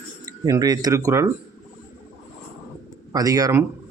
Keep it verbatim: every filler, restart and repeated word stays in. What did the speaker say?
இன்றைய திருக்குறள் அதிகாரம்.